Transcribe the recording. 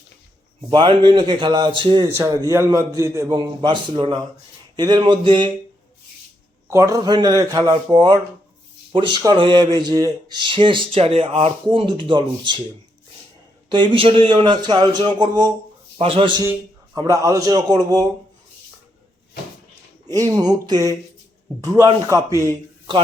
Bayern মিউনিখে খেলা আছে, এছাড়া রিয়াল মাদ্রিদ এবং বার্সেলোনা। এদের মধ্যে কোয়ার্টার ফাইনালে খেলার পর পরিষ্কার হয়ে যাবে যে শেষ চারে আর কোন দুটি দল উঠছে। তো এই বিষয়টি নিয়ে যেমন আজকে আলোচনা করব, পাশাপাশি আমরা আলোচনা করব এই মুহূর্তে ডুরান্ড কাপে।